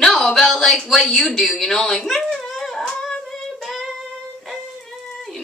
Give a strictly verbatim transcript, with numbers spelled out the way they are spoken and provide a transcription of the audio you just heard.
No, about like what you do, you know, like.